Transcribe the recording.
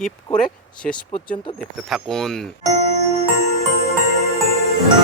Skip করে শেষ পর্যন্ত দেখতে থাকুন।